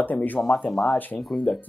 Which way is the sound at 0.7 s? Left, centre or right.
Centre.